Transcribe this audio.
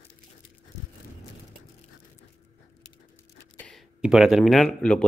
Y para terminar, lo